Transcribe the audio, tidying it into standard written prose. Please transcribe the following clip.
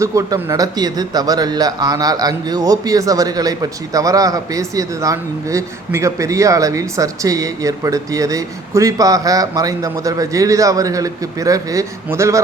பொதுக்கூட்டம் நடத்தியது தவறல்ல. ஆனால் அங்கு ஓபிஎஸ் அவர்களை பற்றி தவறாக பேசியதுதான் இங்கு மிகப்பெரிய அளவில் சர்ச்சையை ஏற்படுத்தியது. குறிப்பாக மறைந்த முதல்வர் ஜெயலலிதா அவர்களுக்கு பிறகு முதல்வர்.